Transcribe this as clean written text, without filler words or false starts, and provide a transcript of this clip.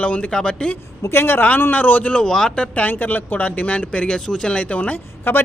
ఉంది కాబట్టి ముఖ్యంగా రానున్న రోజుల్లో వాటర్ ట్యాంకర్లకు కూడా డిమాండ్ పెరిగే సూచనలు అయితే ఉన్నాయి. కాబట్టి.